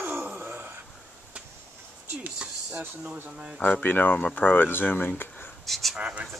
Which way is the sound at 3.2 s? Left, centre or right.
Right.